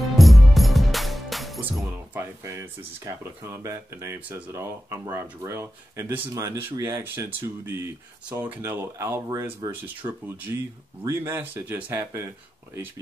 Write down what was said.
What's going on, fight fans? This is Capital Combat. The name says it all. I'm Rob Jarrell, and this is my initial reaction to the Saul Canelo Alvarez versus Triple G rematch that just happened on HBO.